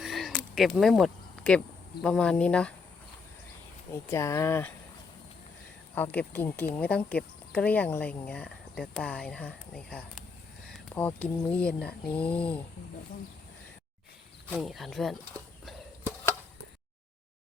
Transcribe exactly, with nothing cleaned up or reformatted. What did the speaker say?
เก็บไม่หมด เก็บประมาณนี้เนาะ นี่จ้า เอาเก็บกิ่งๆ ไม่ต้องเก็บเกลี้ยงอะไรอย่างเงี้ย เดี๋ยวตายนะคะ นี่ค่ะ พอกินมื้อเย็นอ่ะ นี่ นี่ค่ะเพื่อน